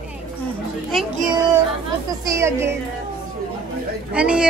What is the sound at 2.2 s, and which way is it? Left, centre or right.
Speech, centre.